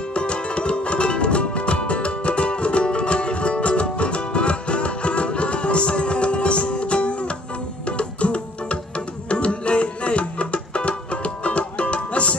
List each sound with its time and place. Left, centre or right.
0.1 s music: left